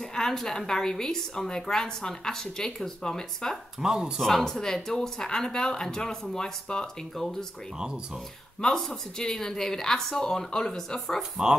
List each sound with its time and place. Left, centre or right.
0.0 s a woman's voice: centre
3.8 s speech: centre
4.2 s a woman's voice: centre
9.2 s a woman's voice: centre
11.4 s speech: centre